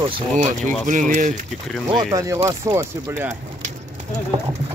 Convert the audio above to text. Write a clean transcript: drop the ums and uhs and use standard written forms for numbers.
Вот, их, блин, я... Вот они, лососи, бля.